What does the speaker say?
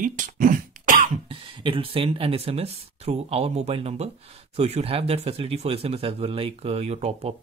It will send an SMS through our mobile number. So you should have that facility for SMS as well, like your top up.